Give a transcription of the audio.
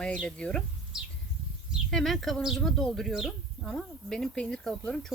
Mayayla diyorum. Hemen kavanozuma dolduruyorum. Ama benim peynir kalıplarım çok.